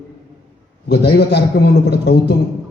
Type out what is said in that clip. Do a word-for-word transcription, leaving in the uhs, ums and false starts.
ఒక దైవ కార్యక్రమంలో కూడా ప్రభుత్వం.